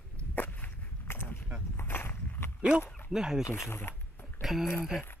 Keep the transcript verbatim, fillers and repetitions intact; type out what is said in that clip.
哎呦，那还有个捡石头的，看看看看。